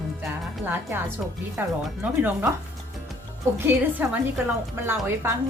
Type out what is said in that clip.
จ้าลาจ้าโชคดีตลอดเนาะพี่น้องเนาะ โอเคนะจ๊ะวันนี้ก็เรามาเล่าให้ฟัง